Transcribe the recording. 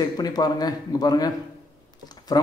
Check பண்ணி பாருங்கள். இங்கே பாருங்கள்.